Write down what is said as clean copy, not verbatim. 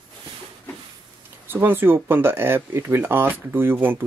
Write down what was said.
So once you open the app, it will ask, do you want to